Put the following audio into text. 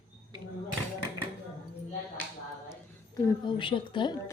तुम्ही पाहू शकता.